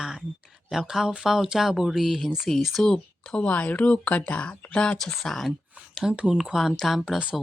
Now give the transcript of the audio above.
แล้วเข้าเฝ้าเจ้าบุรีเห็นสีสูบถวายรูปกระดาษราชสาส์นทั้งทูลความตามประสงค์